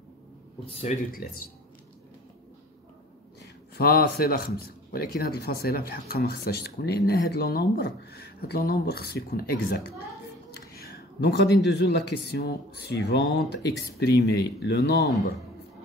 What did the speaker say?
ولكن هاد الفاصلة في الحقيقة ما خصهاش تكون، لأن هاد le nombre خصو يكون exact. Donc غادي ندوزو la question suivante: exprimer le nombre.